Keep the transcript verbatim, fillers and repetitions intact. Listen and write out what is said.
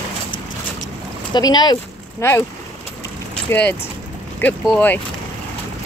Dobby, no! No! Good. Good boy.